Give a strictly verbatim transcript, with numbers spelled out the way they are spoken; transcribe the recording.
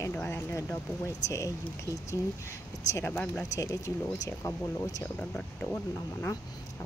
တော့လာတော့ပဝဲချေ U K ကျူချေတော့ဘာဘလချေတဲ့ကျူလိုချေကဘလိုချေတော့တော့တော့နော်မနော်။